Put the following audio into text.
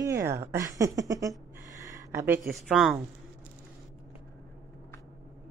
Yeah. I bet you're strong.